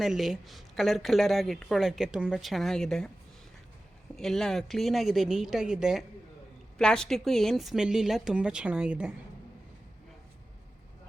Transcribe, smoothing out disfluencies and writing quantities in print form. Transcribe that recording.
ಅಲ್ಲಿ ಕಲರ್ ಕಲರಾಗಿ ಇಟ್ಕೊಳ್ಳೋಕ್ಕೆ ತುಂಬ ಚೆನ್ನಾಗಿದೆ. ಎಲ್ಲ ಕ್ಲೀನಾಗಿದೆ, ನೀಟಾಗಿದೆ. ಪ್ಲಾಸ್ಟಿಕ್ಕು ಏನು ಸ್ಮೆಲ್ಲಿಲ್ಲ, ತುಂಬ ಚೆನ್ನಾಗಿದೆ.